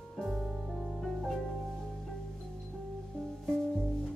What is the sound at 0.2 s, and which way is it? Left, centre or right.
Music, centre.